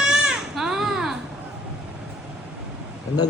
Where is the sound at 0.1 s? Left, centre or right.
Centre.